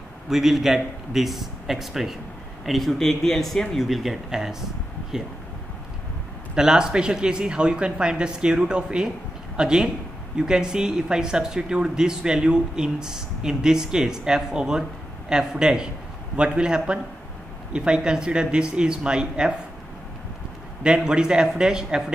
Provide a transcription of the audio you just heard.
We will get this expression, and if you take the LCM, you will get as here. The last special case is how you can find the square root of a. Again, you can see if I substitute this value in this case f over f dash, what will happen? If I consider this is my f, then what is the f dash? F